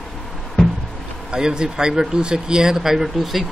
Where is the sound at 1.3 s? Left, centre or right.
Centre.